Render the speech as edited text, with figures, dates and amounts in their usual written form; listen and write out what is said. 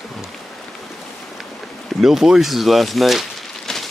No voices last night.